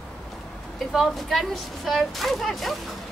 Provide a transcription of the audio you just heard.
Involve the guns, so I.